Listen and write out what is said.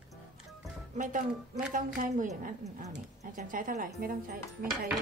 ไม่ต้องใช้มืออย่างนั้นเอานี่อาจารย์ใช้เท่าไหร่ไม่ต้องใช้ไม่ใช้เยอะ